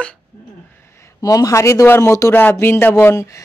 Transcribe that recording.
Mom Haridwar, Mathura, Vrindavan.